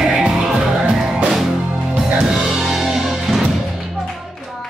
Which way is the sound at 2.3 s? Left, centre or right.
Centre.